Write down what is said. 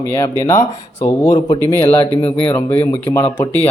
ஏன் அப்படின்னா ஸோ ஒவ்வொரு போட்டியுமே எல்லா டீமுக்குமே ரொம்பவே முக்கியமான போட்டி.